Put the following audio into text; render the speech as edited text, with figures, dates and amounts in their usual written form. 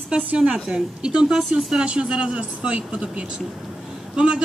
Pasjonatem i tą pasją stara się zarażać swoich podopiecznych. Pomaga.